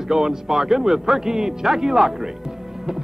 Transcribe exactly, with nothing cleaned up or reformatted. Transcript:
Going sparking with perky Jackie Lochrie.